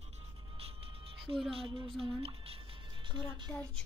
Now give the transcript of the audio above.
Şöyle abi o zaman. Karakter.